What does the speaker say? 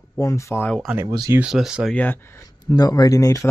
One file and it was useless, so yeah, not really need for